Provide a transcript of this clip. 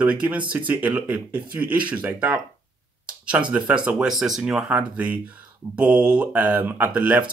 They were giving City a few issues like that chance in the first half where Sessegnon had the ball at the left.